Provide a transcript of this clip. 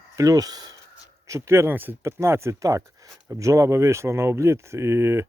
Плюс 14-15, так, бджола би вийшла на обліт і.